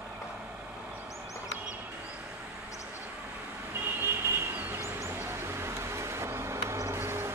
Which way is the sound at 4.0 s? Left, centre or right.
Right.